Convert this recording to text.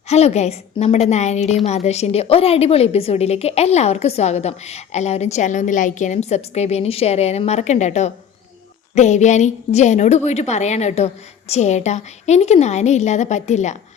Hello guys, നമ്മുടെ നയനയുടെയും ആദർശിന്റെ ഒരു അടിപൊളി എപ്പിസോഡിലേക്ക് എല്ലാവർക്കും സ്വാഗതം. എല്ലാവരും ചാനൽ ഒന്ന് ലൈക്ക് ചെയ്യാനും സബ്സ്ക്രൈബ് ചെയ്യാനും ഷെയർ ചെയ്യാനും മറക്കണ്ട കേട്ടോ. ദേവയാനി ജയനോട് പോയിട്ട് പറയാണ് കേട്ടോ, ചേട്ടാ എനിക്ക് നയന ഇല്ലാതെ പറ്റില്ല.